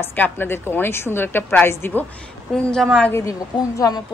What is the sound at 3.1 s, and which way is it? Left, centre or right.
Speech, left.